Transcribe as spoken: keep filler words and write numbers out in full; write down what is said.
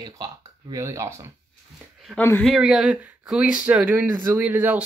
O'clock. Really awesome. Um, here we go, Kalisto doing the Salida del.